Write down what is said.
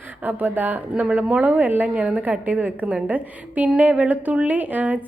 അപ്പോൾ ദാ നമ്മുടെ മുളകും എല്ലാം ഞാനൊന്ന് കട്ട് ചെയ്ത് വെക്കുന്നുണ്ട്. പിന്നെ വെളുത്തുള്ളി.